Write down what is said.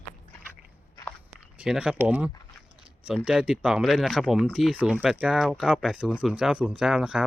โอเคนะครับผม สนใจติดต่อมาได้เลยนะครับผมที่ 0899800909 นะครับ